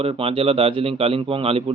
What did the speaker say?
পাঁচ জেলা দার্জিলিং, কালিম্পং, আলিপুর।